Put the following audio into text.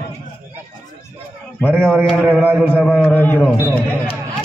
வருக வருக என்ற விழாக்குழு சார்பாக வரவேற்கிறோம்.